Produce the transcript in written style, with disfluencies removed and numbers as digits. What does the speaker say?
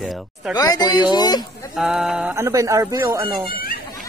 Start na po yung, ano ba yun, RB o ano?